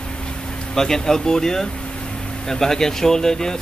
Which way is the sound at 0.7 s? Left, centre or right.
Centre.